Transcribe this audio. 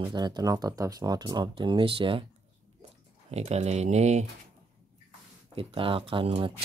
Petani ternak tetap semangat dan optimis ya. Ini kali ini kita akan.